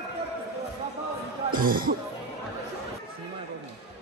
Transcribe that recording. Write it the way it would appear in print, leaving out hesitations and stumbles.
Снимай ровно.